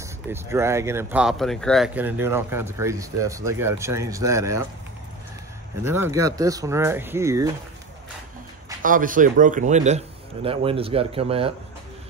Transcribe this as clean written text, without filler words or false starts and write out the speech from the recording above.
It's dragging and popping and cracking and doing all kinds of crazy stuff. So they got to change that out. And then I've got this one right here. Obviously a broken window, and that window's got to come out.